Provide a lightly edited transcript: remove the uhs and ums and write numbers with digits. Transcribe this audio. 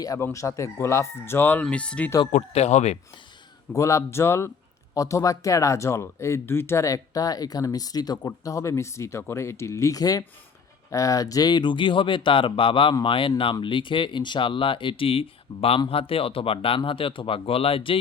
এবং সাথে গোলাপ জল মিশ্রিত করতে হবে। গোলাপ জল অথবা কেড়া জল, এই দুইটার একটা এখানে মিশ্রিত করতে হবে। মিশ্রিত করে এটি লিখে যেই রুগী হবে তার বাবা মায়ের নাম লিখে ইনশাআল্লাহ এটি বাম হাতে অথবা ডান হাতে অথবা গলায় যেই